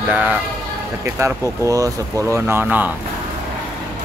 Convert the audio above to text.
Sekitar pukul 10.00.